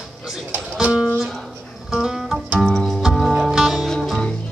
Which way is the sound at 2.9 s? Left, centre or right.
Centre.